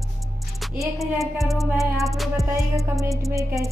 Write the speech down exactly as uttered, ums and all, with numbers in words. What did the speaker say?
एक हज़ार का रूम है। आप लोग बताइएगा कमेंट में कैसे।